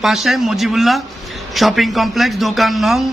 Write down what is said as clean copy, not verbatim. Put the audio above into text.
পাশে Mujibullah shopping complex, দোকান নং।